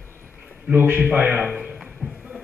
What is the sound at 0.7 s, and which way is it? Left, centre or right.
Speech, right.